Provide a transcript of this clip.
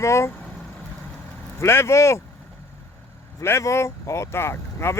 W lewo! W lewo! O tak. Na